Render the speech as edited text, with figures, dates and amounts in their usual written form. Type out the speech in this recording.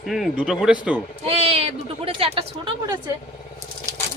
দুটো ফুটেছে তো। হ্যাঁ, দুটো ফুটেছে, একটা ছোট ফুটেছে।